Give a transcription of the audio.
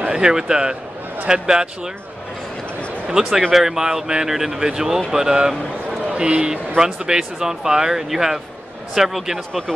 Here with Ted Batchelar. He looks like a very mild-mannered individual, but he runs the bases on fire, and you have several Guinness Book of